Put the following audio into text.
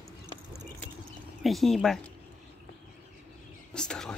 Спасибо. Здоровья.